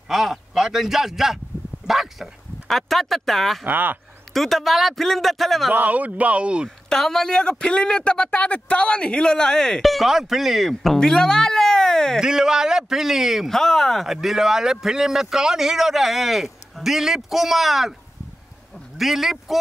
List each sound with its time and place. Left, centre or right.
0.1 s speech: centre
3.6 s speech: right
4.3 s speech: centre
5.7 s speech: right
6.9 s speech: centre
12.2 s a man's voice: centre
13.5 s speech: centre
18.9 s speech: centre